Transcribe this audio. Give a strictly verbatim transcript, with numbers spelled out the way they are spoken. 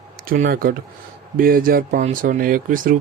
જુનાગઢ બે હજાર પાંચસો ને એકવીસ.